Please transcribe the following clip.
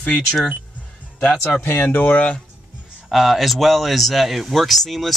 Feature. That's our Pandora, as well as it works seamless.